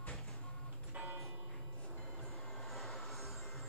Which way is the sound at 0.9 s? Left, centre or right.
Right.